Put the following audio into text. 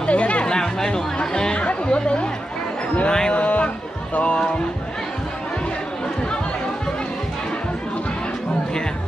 หนึ่ง สอง โอเค.